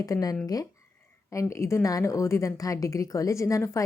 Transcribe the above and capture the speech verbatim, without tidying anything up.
ನನಗೆ. ಆ್ಯಂಡ್ ಇದು ನಾನು ಓದಿದಂತಹ ಡಿಗ್ರಿ ಕಾಲೇಜ್. ನಾನು ಫೈ.